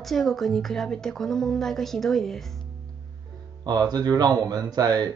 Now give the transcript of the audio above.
中国に比べてこの問題がひどいです。这就让我们在。